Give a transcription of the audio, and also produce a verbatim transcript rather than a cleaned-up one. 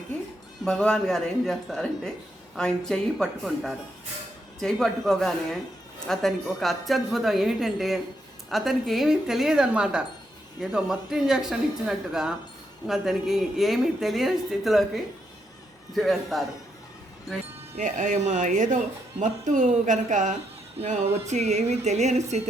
భగవాన్ గారు ఏం చేస్తారంటే ఆయన చెయ్యి పట్టుకుంటారు. చెయ్యి పట్టుకోగానే అతనికి ఒక అత్యద్భుతం ఏమిటంటే అతనికి ఏమీ తెలియదు అనమాట. ఏదో మత్తు ఇంజక్షన్ ఇచ్చినట్టుగా అతనికి ఏమీ తెలియని స్థితిలోకి వెళ్తారు. ఏదో మత్తు కనుక వచ్చి ఏమీ తెలియని స్థితి.